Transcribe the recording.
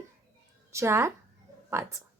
4, 5.